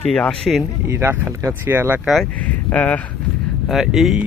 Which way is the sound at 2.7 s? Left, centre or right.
Centre.